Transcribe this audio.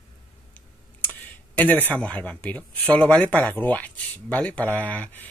Enderezamos al vampiro. Solo vale para Gruach, ¿vale? Para